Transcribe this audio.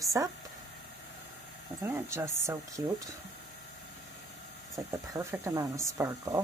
Up. Isn't it just so cute? It's like the perfect amount of sparkle.